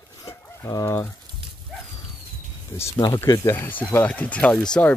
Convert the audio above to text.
They smell good, that is what I can tell you. Sorry.